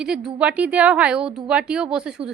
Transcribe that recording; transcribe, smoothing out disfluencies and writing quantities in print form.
যদি দু বাটি দেওয়া হয়, ও দু বাটিও বসে শুধু।